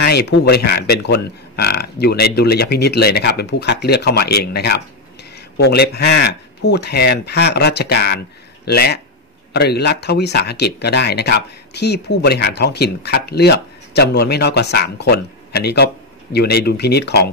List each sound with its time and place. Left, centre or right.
0.0 s speech: left